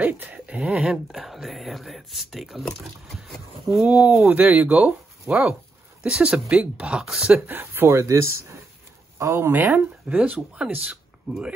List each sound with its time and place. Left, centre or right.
0.0 s speech: right
0.9 s speech: centre
3.8 s speech: centre
6.0 s speech: centre
7.4 s speech: right
11.3 s speech: centre